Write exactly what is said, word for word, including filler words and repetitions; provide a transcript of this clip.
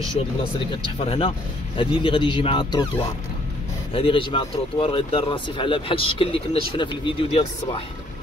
شو هاد البلاصة اللي كتحفر هنا، هذه اللي غادي يجي معها التروطوار، هذه غيجي مع التروطوار، غيدار الرصيف على بحال الشكل اللي كنا شفنا في الفيديو ديال الصباح.